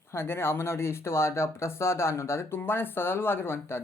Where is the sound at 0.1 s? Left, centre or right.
Left.